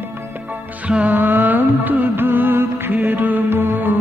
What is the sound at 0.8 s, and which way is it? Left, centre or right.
Music, right.